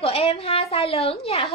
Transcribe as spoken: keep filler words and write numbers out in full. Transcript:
Của em ha, size lớn nha.